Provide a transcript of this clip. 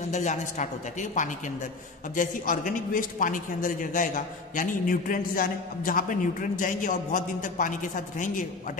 अंदर जाना स्टार्ट होता है, ठीक है, पानी के अंदर। अब जैसी ऑर्गेनिक वेस्ट पानी के अंदर जाएगा यानी न्यूट्रिएंट्स जाने, अब जहाँ पे न्यूट्रिएंट जाएंगे और बहुत दिन तक पानी के साथ रहेंगे,